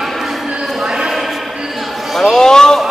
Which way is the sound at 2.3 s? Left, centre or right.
Left.